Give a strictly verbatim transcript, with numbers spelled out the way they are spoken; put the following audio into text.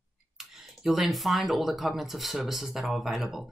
You'll then find all the cognitive services that are available.